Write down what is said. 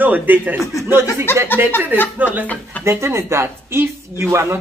No, daters. No, you see, the thing is, no, listen. The thing is that if you are not